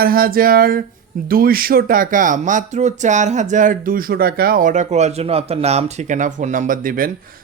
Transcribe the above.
4200 টাকা, মাত্র 4200 টাকা। অর্ডার করার জন্য আপনার নাম, ঠিকানা, ফোন নাম্বার দিবেন।